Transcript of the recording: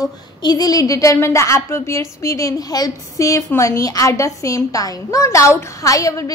easily determine the appropriate speed and help save money at the same time. No doubt, high availability.